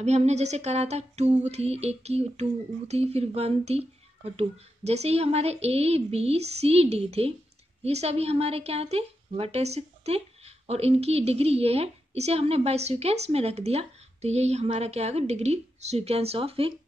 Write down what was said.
अभी हमने जैसे करा था 2 थी, एक की 2 थी, फिर 1 थी और 2। जैसे ही हमारे A B C D थे, ये सभी हमारे क्या थे, वर्टिसेस थे, और इनकी डिग्री ये है, इसे हमने बाय सीक्वेंस में रख दिया तो यही हमारा क्या आएगा, degree sequence of a.